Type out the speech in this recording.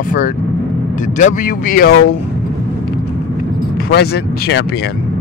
Crawford, the WBO present champion.